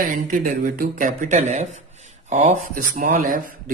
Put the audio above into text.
Anti derivative capital F of small f.